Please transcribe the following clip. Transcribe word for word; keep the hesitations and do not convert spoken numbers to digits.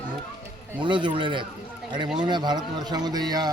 मुलं जोडलेले आहेत आणि म्हणून या भारतवर्षामध्ये या.